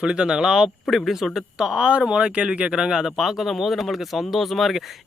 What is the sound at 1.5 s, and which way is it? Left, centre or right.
Speech, centre.